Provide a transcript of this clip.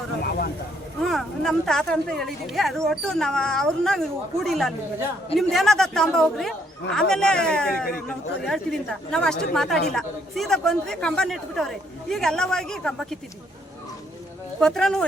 ನಮ್ಮ ತಾತ ಅಂತ ಹೇಳಿದೀವಿ. ಅದು ಒಟ್ಟು ನಾವು ಅವ್ರನ್ನ ಕೂಡಿಲ್ಲ ಅಲ್ಲಿ. ನಿಮ್ದು ಏನಾದ ತಾಂಬ ಹೋಗ್ರಿ, ಆಮೇಲೆ ನಾವು ಹೇಳ್ತೀವಿ ಅಂತ. ನಾವು ಅಷ್ಟಕ್ಕೆ ಮಾತಾಡಿಲ್ಲ. ಸೀದಾ ಬಂದ್ವಿ, ಕಂಬ ನೆಟ್ಬಿಟ್ಟವ್ರೆ. ಈಗ ಎಲ್ಲ ಹೋಗಿ ಕಂಬ ಕಿತ್ತಿದ್ವಿ, ಪತ್ರನೂ.